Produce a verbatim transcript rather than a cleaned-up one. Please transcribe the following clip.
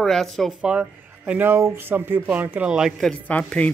We're at so far. I know some people aren't gonna like that it's not painted.